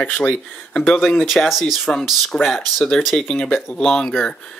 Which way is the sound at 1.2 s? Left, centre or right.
Centre.